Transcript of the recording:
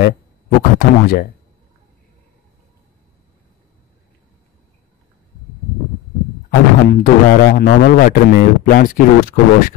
है वो ख़त्म हो जाए। अब हम दोबारा नॉर्मल वाटर में प्लांट्स की रूट्स को वॉश।